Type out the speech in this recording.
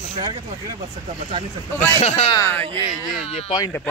प्यार के तो अकेले बच सकता, बचा नहीं सकता। ये पॉइंट है।